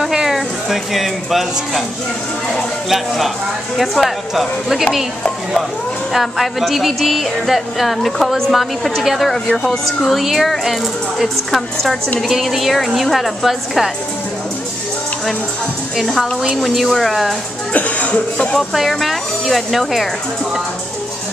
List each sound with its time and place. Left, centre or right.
0.3 s speech: centre
3.7 s speech: centre
6.1 s speech: centre
16.0 s speech: centre
17.7 s speech: left
18.6 s speech: centre